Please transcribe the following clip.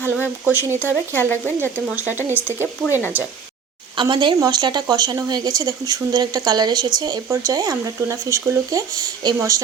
ভালোভাবে কষিয়ে নিতে হবে। খেয়াল রাখবেন যাতে মশলাটা নিচ থেকে পুড়ে না যায়। আমাদের মশলাটা কষানো হয়ে গেছে, দেখুন সুন্দর একটা কালার এসেছে। এ পর্যায়ে আমরা টুনা ফিশগুলোকে এই মশলা